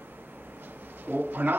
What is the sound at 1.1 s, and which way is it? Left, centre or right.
Speech, right.